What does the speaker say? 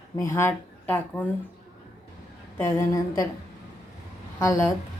मी हा टाकून त्याच्यानंतर हळद.